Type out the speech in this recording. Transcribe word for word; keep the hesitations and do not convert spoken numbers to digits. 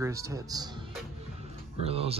Greatest hits. Where are those?